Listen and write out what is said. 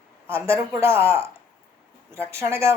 అందరూ కూడా రక్షణగా.